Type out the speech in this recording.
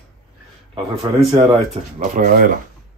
La referencia era esta, la fregadera.